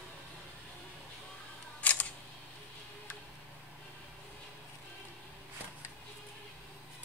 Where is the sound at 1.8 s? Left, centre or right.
Left.